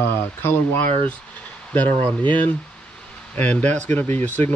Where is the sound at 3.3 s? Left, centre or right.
Left.